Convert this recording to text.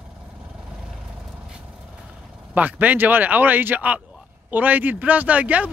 Bak bence var ya orayı iyice al. Orayı değil, biraz daha gel.